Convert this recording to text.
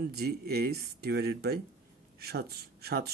GH divided by 700।